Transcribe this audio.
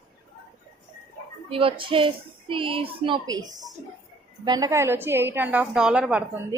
ఇవి వచ్చేసి snow piece. బెండకాయలు వచ్చి $8.50 పడుతుంది.